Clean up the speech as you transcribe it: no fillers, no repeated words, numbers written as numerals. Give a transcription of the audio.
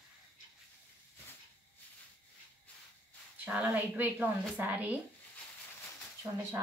చాలా లైట్ వెయిట్లో ఉంది శారీ. చూడండి.